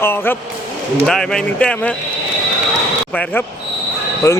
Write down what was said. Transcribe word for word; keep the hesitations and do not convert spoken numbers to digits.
ออกครับ ได้มาอีกหนึ่งแต้มฮะ แปดครับ เพิง